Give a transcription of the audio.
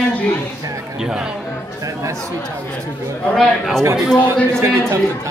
Yeah. That sweet tart was too good. All right. It's gonna be tough. It's gonna be tough to top.